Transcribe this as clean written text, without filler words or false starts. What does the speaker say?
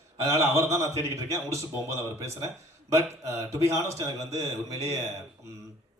அதனால அவர் தான் நான் தேடிக்கிட்டு இருக்கேன். முடிச்சு போகும்போது அவர் பேசுகிறேன். But to be honest, எனக்கு வந்து உண்மையிலேயே.